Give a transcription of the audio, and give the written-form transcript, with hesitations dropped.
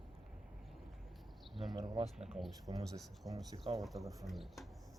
Номер власника ось, кому цікаво, телефонуйте.